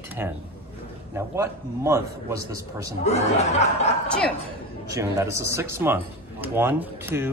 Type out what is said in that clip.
10. Now, what month was this person born in? June. June, that is the sixth month. 1, 2,